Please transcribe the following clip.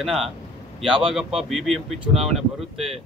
ಜನ ಯಾವಾಗಪ್ಪ BBMP ಚುನಾವಣೆ ಬರುತ್ತೆ.